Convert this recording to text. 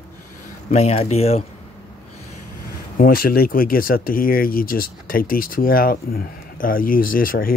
Main idea. Once your liquid gets up to here, you just take these two out and use this right here.